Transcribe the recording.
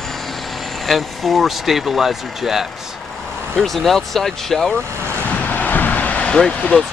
And 4 stabilizer jacks. Here's an outside shower. Great for those